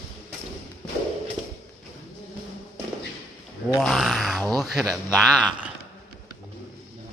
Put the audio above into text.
Wow, look at that.